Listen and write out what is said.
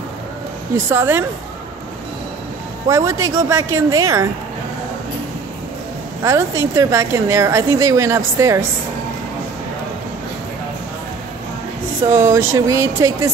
You saw them? Why would they go back in there? I don't think they're back in there. I think they went upstairs. So should we take this?